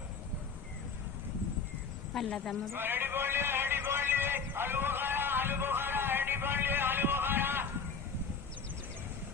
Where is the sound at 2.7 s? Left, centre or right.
Right.